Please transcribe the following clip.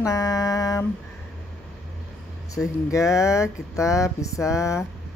Sehingga kita bisa.